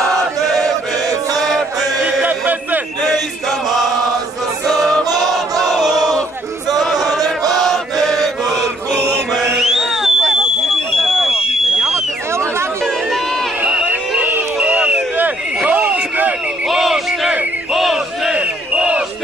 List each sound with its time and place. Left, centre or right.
2.2 s music: right
3.4 s chant: centre
4.6 s music: centre
5.6 s crowd: centre
6.7 s choir: centre
7.6 s chant: centre
9.6 s a sound: centre
14.7 s a sound: centre
16.6 s a sound: centre
17.7 s battle cry: centre
18.3 s battle cry: centre